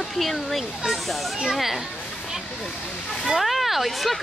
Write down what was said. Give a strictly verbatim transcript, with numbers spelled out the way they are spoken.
European Lynx. Yeah. Wow, it's like